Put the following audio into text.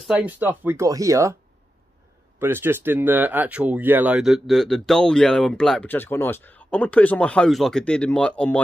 Same stuff we got here, but it's just in the actual yellow, the dull yellow and black, which is quite nice. I'm going to put this on my hose like I did on my